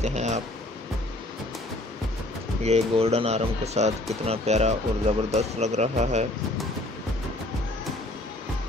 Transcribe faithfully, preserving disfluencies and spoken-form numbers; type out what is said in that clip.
हैं आप, ये गोल्डन आर्म के साथ कितना प्यारा और ज़बरदस्त लग रहा है।